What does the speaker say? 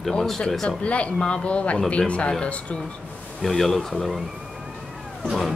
That one stress Oh, the out. black marble like things One of them, yeah. are the stools. Yeah, yellow color one. One of